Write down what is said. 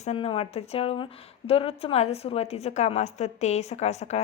प्रसन्न वाटतं. त्याच्यामुळं दररोजचं माझं सुरुवातीचं काम असतं ते सकाळ सकाळ.